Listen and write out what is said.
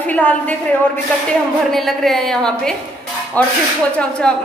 फिलहाल देख रहे हैं और भी कट्टे हम भरने लग रहे हैं यहाँ पे, और फिर पोछा उछा।